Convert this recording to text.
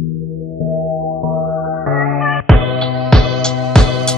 (no speech)